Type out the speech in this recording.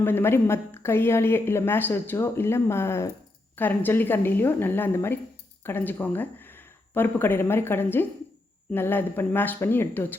நம்ம இந்த மாதிரி கையாலேயே இல்லை மேஷ் வச்சோ இல்லை ஜல்லி கரண்டிலையோ நல்லா அந்த மாதிரி கடைஞ்சிக்கோங்க. பருப்பு கடையிற மாதிரி கடைஞ்சி நல்லா இது பண்ணி மேஷ் பண்ணி எடுத்து வச்சுக்கோங்க.